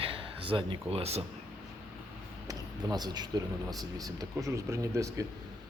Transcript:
Задні колеса 12,4 на 28, також розбірні диски.